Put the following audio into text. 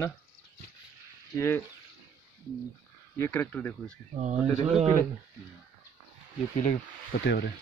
ना। ये करेक्टर देखो इसके पत्ते देखो पीले, ये पीले पत्ते हो रहे हैं।